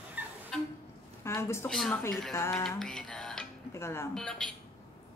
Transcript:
Ah, gusto kong makita. Teka lang.